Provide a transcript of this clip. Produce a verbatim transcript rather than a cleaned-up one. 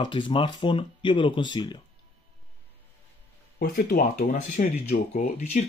Altri smartphone, io ve lo consiglio. Ho effettuato una sessione di gioco di circa